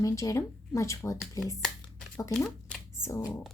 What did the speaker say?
చేయడం మర్చిపోవద్దు ప్లీజ్, ఓకేనా? సో.